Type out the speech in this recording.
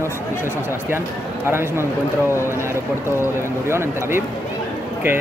Y soy San Sebastián. Ahora mismo me encuentro en el aeropuerto de Ben Gurión, en Tel Aviv, que